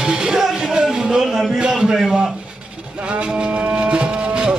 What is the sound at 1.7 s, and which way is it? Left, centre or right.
Speech, centre.